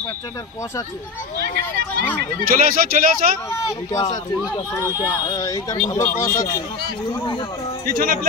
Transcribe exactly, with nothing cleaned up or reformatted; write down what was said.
বাচ্চাটার কষ আছে। চলে আসো, চলে আসো। কষ আছে, হ্যাঁ, এইটার ভালো কষ আছে। পিছনে।